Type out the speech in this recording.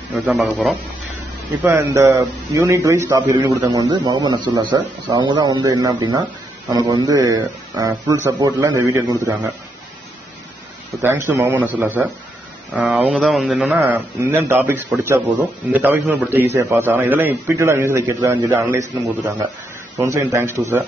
இதுதான் பார்க்க போகிறோம். இப்போ இந்த unit wise topic review கொடுத்தவங்க வந்து முகமது நசுல்லா சார். ஸோ அவங்க தான் வந்து என்ன அப்படின்னா நமக்கு வந்து ஃபுல் சப்போர்ட்டில் இந்த வீடியோ கொடுத்துருக்காங்க. So thanks to Mohammed Nasrullah sir. அவங்க தான் வந்து என்னன்னா இந்த டாபிக்ஸ் படித்தா போதும், இந்த டாபிக்ஸ் மட்டும் படிச்சா ஈஸியாக பாஸ் ஆகலாம், இதெல்லாம் ரிப்பீட்டடாக நியூஸில் கேட்டுருக்காங்கன்னு சொல்லி அனலைஸ் பண்ணி கொடுத்துருக்காங்க. Once again thanks to sir.